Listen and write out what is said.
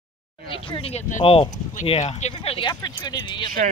Turning it and then Oh, yeah. Giving her the opportunity.